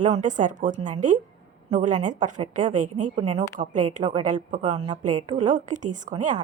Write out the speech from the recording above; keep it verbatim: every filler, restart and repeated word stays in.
ఉంటే సరిపోతుందండి. నువ్వులు అనేది పర్ఫెక్ట్గా వేగినాయి. ఇప్పుడు నేను ఒక ప్లేట్లో, వెడల్పుగా ఉన్న ప్లేటులోకి తీసుకొని.